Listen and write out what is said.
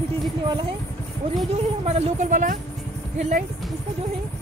दिखने वाला है। और ये जो है हमारा लोकल वाला हेडलाइट, उसका जो है।